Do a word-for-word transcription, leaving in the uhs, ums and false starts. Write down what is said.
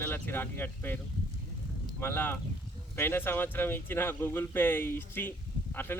పిల్లలు వచ్చి రాఖీ కట్టిపోయారు. మళ్ళా పోయిన సంవత్సరం ఇచ్చిన Google pay history అట్లనే.